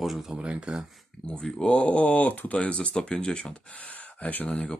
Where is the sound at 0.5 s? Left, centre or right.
Right.